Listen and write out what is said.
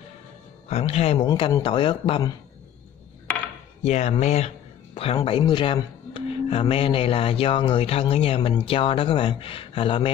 Khoảng 2 muỗng canh tỏi ớt băm và me khoảng 70 gram. Me này là do người thân ở nhà mình cho đó các bạn. Loại me.